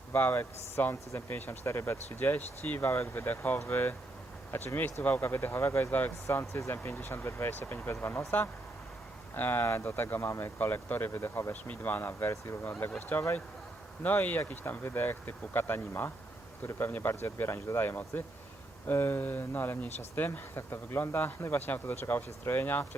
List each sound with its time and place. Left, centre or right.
0.1 s speech: left
2.0 s speech: left
5.2 s speech: left
6.2 s speech: left
6.8 s speech: left
10.2 s speech: left
10.4 s speech: left